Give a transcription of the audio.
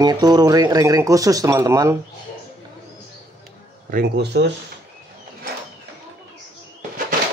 Itu ring-ring khusus teman-teman, ring khusus.